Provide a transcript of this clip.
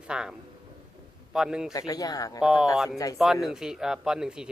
3 ปอนด์หนึ่ง แต่ก็อยากไง ปอนด์ ตัดสินใจซื้อ ปอนด์หนึ่งสี่ปอนด์หนึ่ง